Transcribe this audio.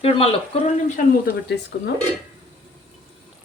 ఇప్పుడు మళ్ళీ ఒక్క 2 నిమిషాలు మూత పెట్టేసుకుందాం.